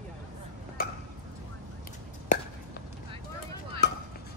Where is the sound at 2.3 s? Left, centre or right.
Left.